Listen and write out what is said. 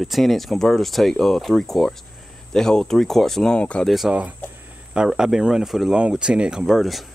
The 10-inch converters take 3 quarts. They hold 3 quarts along because that's all. I've been running for the longer 10-inch converters.